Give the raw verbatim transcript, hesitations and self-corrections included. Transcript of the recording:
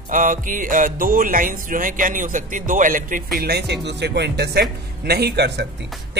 कि दो लाइंस जो है क्या नहीं हो सकती, दो electric field lines एक दूसरे को इंटरसेक्ट नहीं कर सकती।